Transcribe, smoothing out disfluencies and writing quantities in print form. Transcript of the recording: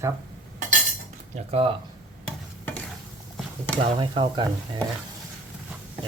ครับ แล้วก็ คลุกเคล้าให้เข้ากันนะฮะ